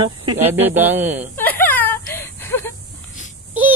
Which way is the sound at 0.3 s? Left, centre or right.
Centre.